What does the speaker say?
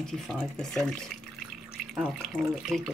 95% alcohol that people